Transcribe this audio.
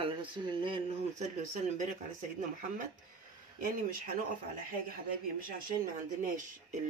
على رسول الله، اللهم صل وسلم وبارك على سيدنا محمد. يعني مش هنقف على حاجة حبايبي، مش عشان ما عندناش.